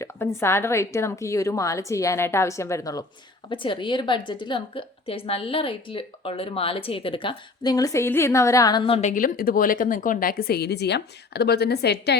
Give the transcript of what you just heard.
അപ്പം നിസ്സാര റേറ്റ് നമുക്ക് ഈ ഒരു മാല ചെയ്യാനായിട്ട് ആവശ്യം വരുന്നുള്ളൂ. അപ്പോൾ ചെറിയൊരു ബഡ്ജറ്റിൽ നമുക്ക് അത്യാവശ്യം നല്ല റേറ്റിൽ ഉള്ളൊരു മാല ചെയ്തെടുക്കാം. നിങ്ങൾ സെയിൽ ചെയ്യുന്നവരാണെന്നുണ്ടെങ്കിലും ഇതുപോലെയൊക്കെ നിങ്ങൾക്ക് ഉണ്ടാക്കി സെയിൽ ചെയ്യാം. അതുപോലെ തന്നെ സെറ്റായിട്ട്.